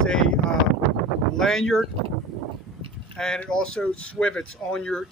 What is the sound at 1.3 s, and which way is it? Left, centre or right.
Speech, centre.